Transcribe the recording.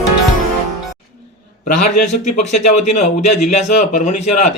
प्रहार जनशक्ती पक्षाच्या वतीनं उद्या जिल्ह्यासह परभणी शहरात.